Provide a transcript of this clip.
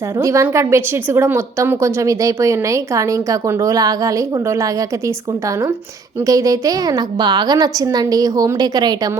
దివాన్ cot bedsheets కూడా మొత్తం కొంచెం ఇదైపోయి ఉన్నాయి, కానీ ఇంకా కొన్ని రోజులు ఆగాలి, కొన్ని రోజులు ఆగాక తీసుకుంటాను. ఇంకా ఇదైతే నాకు బాగా నచ్చిందండి home decor item.